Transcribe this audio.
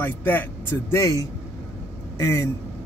Like that today, and